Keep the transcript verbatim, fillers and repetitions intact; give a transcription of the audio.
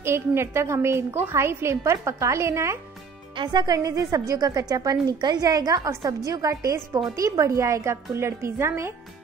एक मिनट तक हमें इनको हाई फ्लेम पर पका लेना है। ऐसा करने से सब्जियों का कच्चापन निकल जाएगा और सब्जियों का टेस्ट बहुत ही बढ़िया आएगा कुल्हड़ पिज़्ज़ा में।